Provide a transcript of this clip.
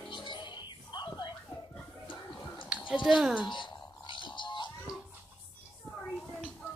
Это.